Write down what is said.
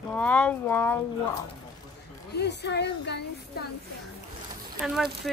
Wow, wow, wow. ये सारे अफगानिस्तान से। And my